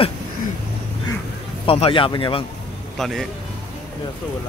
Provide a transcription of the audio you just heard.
ความพยายามเป็นไงบ้าง ตอนนี้ เหลือศูนย์